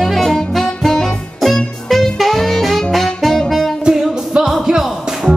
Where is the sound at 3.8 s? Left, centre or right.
Centre.